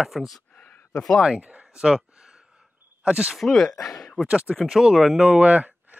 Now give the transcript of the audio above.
Reference the flying. So I just flew it with just the controller and no